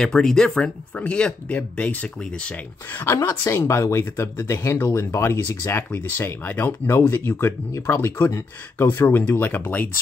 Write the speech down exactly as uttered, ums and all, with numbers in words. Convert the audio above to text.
They're pretty different. From here, they're basically the same. I'm not saying, by the way, that the, the, the handle and body is exactly the same. I don't know that you could, you probably couldn't go through and do like a blade